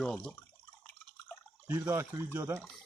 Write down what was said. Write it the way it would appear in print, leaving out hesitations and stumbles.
Oldu. Bir dahaki videoda.